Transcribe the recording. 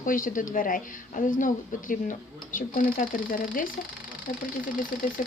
Підходячи до дверей. Але знову потрібно, щоб конденсатор зарядився на протязі 10 секунд.